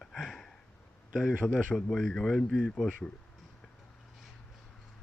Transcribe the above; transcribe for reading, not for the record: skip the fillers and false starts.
Te już odeszły od mojej gołębi i poszły.